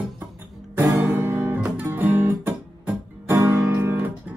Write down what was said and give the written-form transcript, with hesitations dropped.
(no speech)